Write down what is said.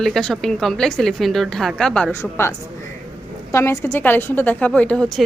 Mallika shopping complex, Elephant Road, Dhaka 1205। তো আমি আজকে যে কালেকশনটা দেখাবো এটা হচ্ছে।